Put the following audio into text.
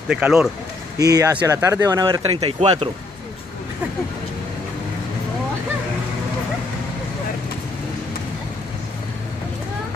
De calor. Y hacia la tarde van a ver 34.